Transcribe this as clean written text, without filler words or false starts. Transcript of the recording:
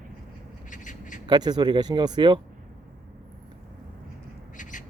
까치 소리가 신경 쓰여?